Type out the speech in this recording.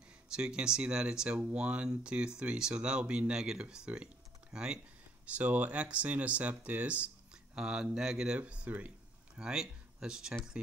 So you can see that it's a 1, 2, 3. So that will be negative 3, right? So x-intercept is negative 3, right? Let's check the